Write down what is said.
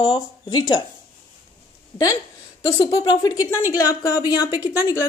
Of return. Done. तो super profit कितना निकला आपका, अभी यहाँ पे कितना निकला?